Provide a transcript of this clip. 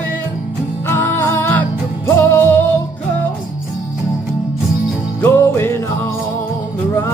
To Acapulco, going on the run.